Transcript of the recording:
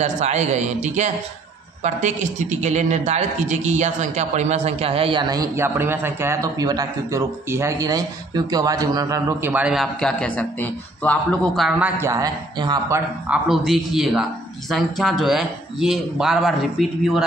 दर्शाए गए हैं, ठीक है। प्रत्येक स्थिति के लिए निर्धारित कीजिए कि यह संख्या परिमेय संख्या है या नहीं, या परिमेय संख्या है तो p बटा q के रूप की है कि नहीं, क्योंकि अभाज्य गुणनखंडों के बारे में आप क्या कह सकते हैं। तो आप लोग को करना क्या है, यहाँ पर आप लोग देखिएगा कि संख्या जो है ये बार बार रिपीट भी हो रहा है।